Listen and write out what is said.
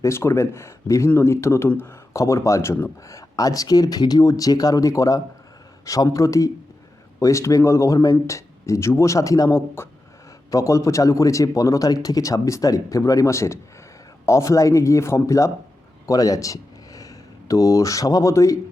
Press করবেন বিভিন্ন নিত্য নতুন খবর পাওয়ার জন্য। আজকের ভিডিও যে কারণে করা, সম্প্রতি ওয়েস্ট বেঙ্গল গভর্নমেন্ট যে যুবসাথী নামক প্রকল্প চালু করেছে, 15 তারিখ থেকে 26 তারিখ ফেব্রুয়ারি মাসের অফলাইনে গিয়ে form fill up করা যাচ্ছে। তো স্বভাবতই।